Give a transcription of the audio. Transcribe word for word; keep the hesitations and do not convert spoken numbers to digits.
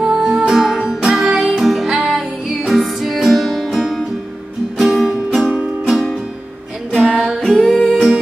Like I used to. And I leave.